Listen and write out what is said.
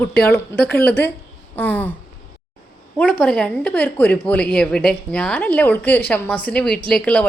കുട്ടികളും ഇതൊക്കെ ഉള്ളത്. ആ ഓള് പറ രണ്ടു പേർക്കും ഒരുപോലെ. എവിടെ ഞാനല്ലേ ഓൾക്ക് ഷമ്മാസിന്റെ വീട്ടിലേക്കുള്ള.